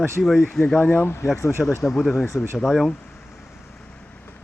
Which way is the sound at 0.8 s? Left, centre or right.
Left.